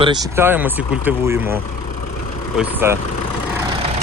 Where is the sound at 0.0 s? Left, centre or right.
Centre.